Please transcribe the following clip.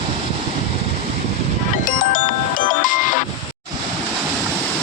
(no speech)